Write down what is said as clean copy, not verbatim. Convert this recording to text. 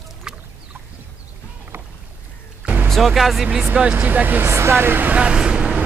Przy okazji bliskości takich starych chat.